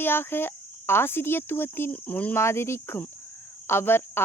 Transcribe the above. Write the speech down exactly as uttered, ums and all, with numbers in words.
ஆசிரியத்துவத்தின் முன்மாதிரிக்கும் அவர்.